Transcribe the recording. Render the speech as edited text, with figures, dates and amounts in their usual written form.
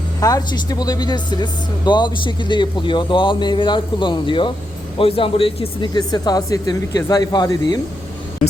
Her çeşidi bulabilirsiniz. Doğal bir şekilde yapılıyor. Doğal meyveler kullanılıyor. O yüzden burayı kesinlikle size tavsiye ettiğimi bir kez daha ifade edeyim.